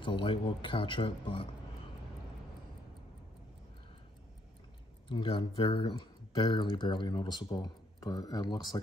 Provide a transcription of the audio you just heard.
The light will catch it, but again, very barely, barely noticeable, but it looks like